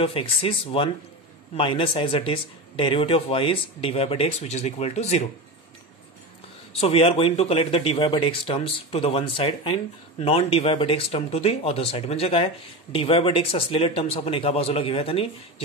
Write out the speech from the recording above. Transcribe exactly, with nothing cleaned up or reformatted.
Of x is one minus as it is, derivative of y is dy by dx, which is equal to zero. So we are going to collect the dy by dx terms to the one side and non dy by dx term to the other side. म्हणजे काय, dy by dx असलेले terms आपण एका बाजूला घेऊयात आणि.